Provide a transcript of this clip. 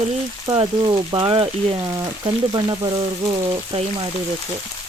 ಸ್ವಲ್ಪ ಅದು ಭಾಳ ಕಂದು ಬಣ್ಣ ಬರೋವರೆಗೂ ಫ್ರೈ ಮಾಡಿರಬೇಕು.